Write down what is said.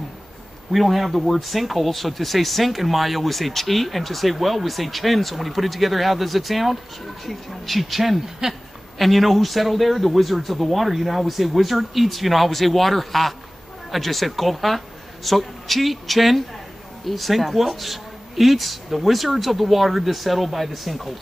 We don't have the word sinkhole, so to say sink in Maya, we say chi, and to say well, we say chen. So when you put it together, how does it sound? Chichen. And you know who settled there? The wizards of the water. You know how we say wizard eats? You know how we say water? Ha. I just said kobha. So Chichen, sinkholes, eats the wizards of the water that settle by the sinkholes.